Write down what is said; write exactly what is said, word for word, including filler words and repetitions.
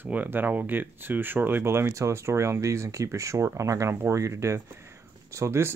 that I will get to shortly, but let me tell a story on these and keep it short. I'm not gonna bore you to death. So this